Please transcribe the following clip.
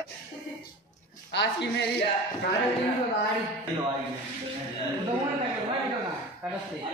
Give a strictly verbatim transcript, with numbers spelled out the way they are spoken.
आज की मेरी साढ़े तीन सौ गाड़ी।